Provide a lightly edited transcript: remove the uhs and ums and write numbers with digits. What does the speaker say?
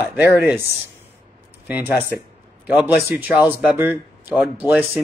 There it is. Fantastic. God bless you, Charles Babeu. God bless him.